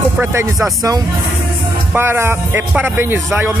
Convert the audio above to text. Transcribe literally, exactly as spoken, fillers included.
Confraternização para é, parabenizar e